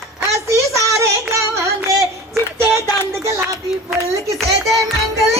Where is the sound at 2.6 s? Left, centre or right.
Right.